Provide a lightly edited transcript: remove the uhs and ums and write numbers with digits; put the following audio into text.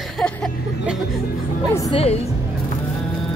What is this?